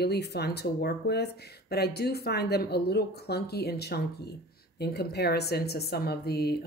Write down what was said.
Really fun to work with, but I do find them a little clunky and chunky in comparison to some of the